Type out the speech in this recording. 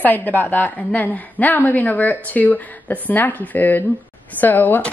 Excited about that. And then now moving over to the snacky food. So